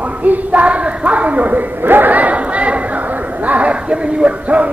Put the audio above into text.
On each side of the top of your head. And I have given you a tongue.